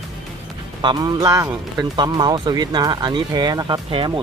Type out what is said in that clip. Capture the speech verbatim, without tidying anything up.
ปั๊มล่างเป็นปั๊มเมาส์สวิตช์นะฮะ อันนี้แท้นะครับ แท้หมด